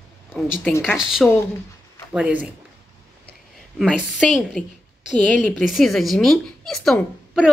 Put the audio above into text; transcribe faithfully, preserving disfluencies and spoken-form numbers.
Onde tem cachorro, por exemplo. Mas sempre que ele precisa de mim, estou